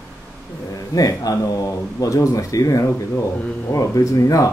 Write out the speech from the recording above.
ね、まあ、上手な人いるんやろうけど、俺は別にな。